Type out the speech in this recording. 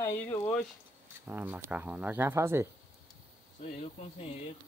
Aí, viu, hoje? Ah, macarrão, nós já vamos fazer. Sou eu, cozinheiro.